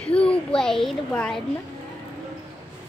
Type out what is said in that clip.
Two blade one.